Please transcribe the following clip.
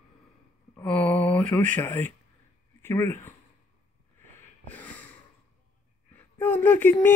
Oh, so shy. Come here. Don't look at me.